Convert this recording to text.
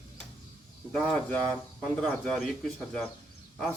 10,000, 15,000, 21,000.